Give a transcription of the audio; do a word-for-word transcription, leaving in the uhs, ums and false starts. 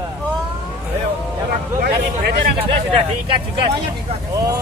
Oh. Jadi berarti orang kedua sudah diikat juga. Semuanya diikat. Oh.